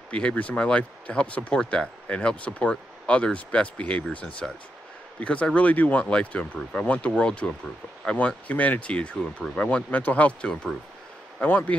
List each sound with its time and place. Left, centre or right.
0.1 s speech: centre